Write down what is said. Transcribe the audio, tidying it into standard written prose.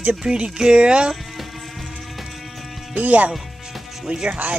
A pretty girl. Leo, well, you're hiding.